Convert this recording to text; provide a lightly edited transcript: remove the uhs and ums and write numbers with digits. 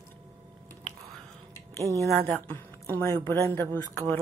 И не надо мою брендовую сковородку.